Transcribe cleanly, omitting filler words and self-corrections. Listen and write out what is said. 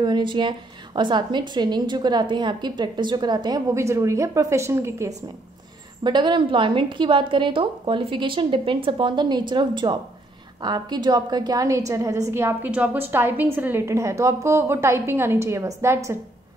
होनी चाहिए और साथ में ट्रेनिंग जो कराते हैं, आपकी प्रैक्टिस जो कराते हैं, वो भी ज़रूरी है प्रोफेशन के केस में। बट अगर एम्प्लॉयमेंट की बात करें तो qualification depends upon the nature of job. आपकी जॉब का क्या नेचर है, जैसे कि आपकी जॉब कुछ टाइपिंग से रिलेटेड है तो आपको वो टाइपिंग आनी चाहिए, बस that's it.